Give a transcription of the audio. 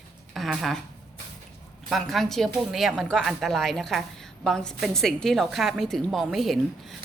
อ่าฮะ บางครั้งเชื้อพวกนี้มันก็อันตรายนะคะ บางเป็นสิ่งที่เราคาดไม่ถึงมองไม่เห็น